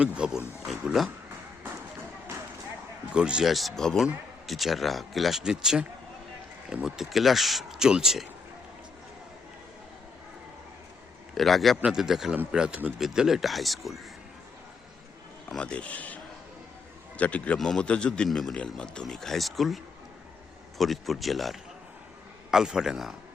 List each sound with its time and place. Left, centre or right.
0.0 s a man's voice: centre
0.9 s speech: centre
3.1 s a man's voice: centre
3.5 s speech: centre
6.8 s speech: centre
11.3 s a man's voice: centre
15.4 s speech: centre
17.6 s speech: centre
18.3 s a man's voice: centre